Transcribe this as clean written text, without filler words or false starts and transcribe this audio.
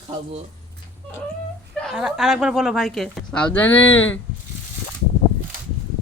খাবো। আর একবার বলো ভাইকে। সাবধানে।